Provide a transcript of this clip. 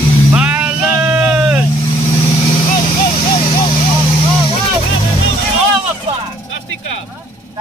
Bales!